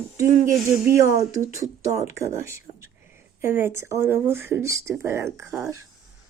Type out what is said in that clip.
Dün gece bir yağdı tuttu arkadaşlar. Evet, arabaların üstü falan kar.